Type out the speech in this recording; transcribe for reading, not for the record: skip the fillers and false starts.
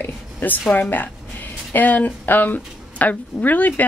This is where I'm at. And I've really been